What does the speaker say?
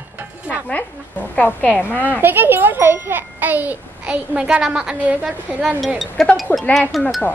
หนักไหมเก่าแก่มาก เจ๊ก็คิดว่าใช้แค่ไอเหมือนกะละมังอันนี้ก็ใช้ลั่นเลย ก็ต้องขุดแร่ขึ้นมาก่อน